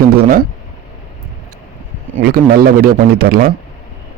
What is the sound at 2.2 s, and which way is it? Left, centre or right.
A man's voice, right.